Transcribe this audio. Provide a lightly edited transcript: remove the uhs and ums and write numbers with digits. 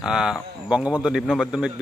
বঙ্গবন্ধু নিম্ন মাধ্যমিক।